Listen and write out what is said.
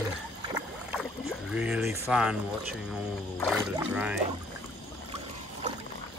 It's really fun watching all the water drain.